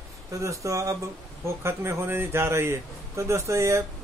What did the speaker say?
तो दोस्तों अब वो खत्म होने जा रही है। तो दोस्तों ये